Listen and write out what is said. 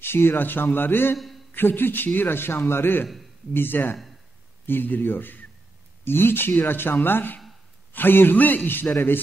Çığır açanları, kötü çığır açanları bize bildiriyor. İyi çığır açanlar hayırlı işlere vesile.